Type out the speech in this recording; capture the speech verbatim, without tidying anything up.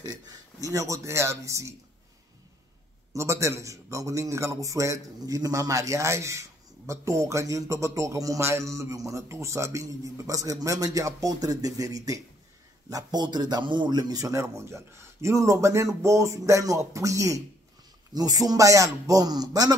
Ndi nya côté ya Russie. Nubateleja. Donc ndi ngikala ku Suède, ndi ne ma mariage, batoka, ndi ntua batoka mu mayi, nubimona tout ça, bindi, parce que meme ndi apôtre de vérité, l'apôtre d'amour, le missionnaire mondial. Ndi nulomba nenu bonso, ndayi nu appuyer, nusumbayi album. Bana.